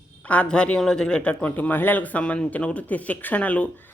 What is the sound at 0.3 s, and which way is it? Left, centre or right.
A woman's voice, centre.